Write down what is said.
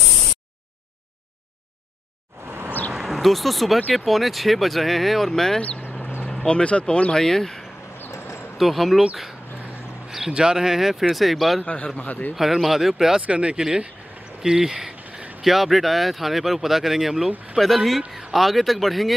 दोस्तों सुबह के 5:45 बज रहे हैं और मैं और मेरे साथ पवन भाई हैं, तो हम लोग जा रहे हैं फिर से एक बार हर हर महादेव, हर हर महादेव प्रयास करने के लिए कि क्या अपडेट आया है थाने पर, वो पता करेंगे। हम लोग पैदल ही आगे तक बढ़ेंगे।